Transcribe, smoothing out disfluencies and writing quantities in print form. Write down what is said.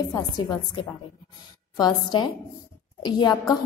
Festivals के बारे में। फर्स्ट है ये आपका।